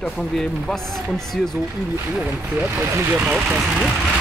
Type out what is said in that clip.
Davon geben, was uns hier so um die Ohren fährt. Jetzt muss ich aber aufpassen hier.